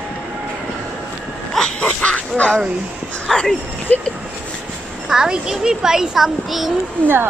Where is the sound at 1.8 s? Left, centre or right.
Left.